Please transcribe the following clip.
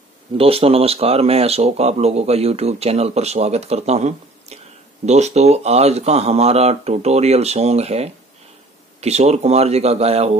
दोस्तों नमस्कार, मैं अशोक आप लोगों का YouTube channel पर स्वागत करता हूं। दोस्तों आज का हमारा ट्यूटोरियल सॉन्ग है किशोर कुमार जी का गाया हुआ।